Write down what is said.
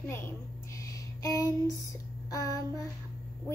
Name. And we